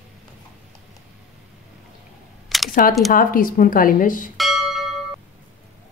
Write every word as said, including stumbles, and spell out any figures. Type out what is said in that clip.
साथ ही half tea spoon काली मिर्च।